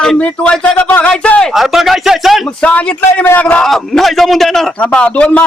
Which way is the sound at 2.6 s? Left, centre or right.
Left.